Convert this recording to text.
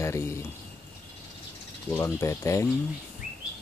Dari Kulon Beteng.